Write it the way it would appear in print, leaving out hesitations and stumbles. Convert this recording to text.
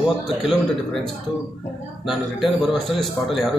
30 kilometre difference ಇತ್ತು. ನಾನು return ಬರುವಷ್ಟರಲ್ಲಿ ಸ್ಪಾಟಲ್ಲಿ ಯಾರೂ.